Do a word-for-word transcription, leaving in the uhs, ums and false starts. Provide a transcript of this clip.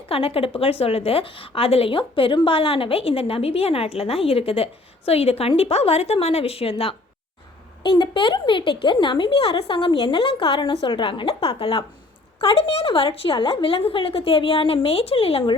கணக்கெடுப்புகள் சொல்லுது. அதுலேயும் பெரும்பாலானவை இந்த நமீபியா நாட்டில் தான் இருக்குது. ஸோ இது கண்டிப்பாக வருத்தமான விஷயம்தான். இந்த பெரும் வேட்டைக்கு நமீபிய அரசாங்கம் என்னெல்லாம் காரணம் சொல்கிறாங்கன்னு பார்க்கலாம். கடுமையான வறட்சியால் விலங்குகளுக்கு தேவையான மேய்ச்சல் நிலங்களும்.